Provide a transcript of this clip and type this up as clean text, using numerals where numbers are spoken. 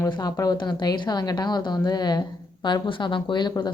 சாப்பாடு ஒருத்தவங்க தயிர் சாதம் கேட்டாங்க, ஒருத்தவங்க வந்து பருப்பு சாதம் கோயிலுக்கு கொடுத்த.